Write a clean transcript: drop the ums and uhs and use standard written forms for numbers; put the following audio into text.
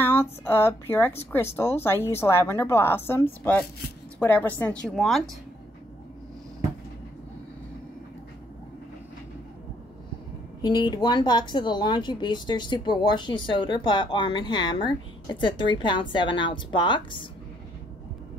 Ounce of Purex Crystals. I use Lavender Blossoms, but it's whatever scent you want. You need one box of the Laundry Booster Super Washing Soda by Arm & Hammer. It's a 3-pound, 7-ounce box.